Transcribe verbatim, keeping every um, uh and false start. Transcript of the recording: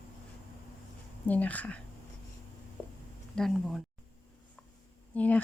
นี่นะคะ ด้านบน นี่นะ